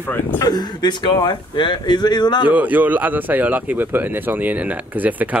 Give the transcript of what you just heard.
Friend. This guy, yeah, he's an animal. As I say, you're lucky we're putting this on the internet, because if the